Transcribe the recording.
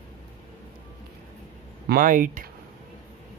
Might.